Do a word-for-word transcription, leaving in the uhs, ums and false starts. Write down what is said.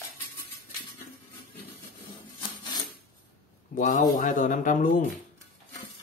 Wow, hai tờ năm trăm luôn.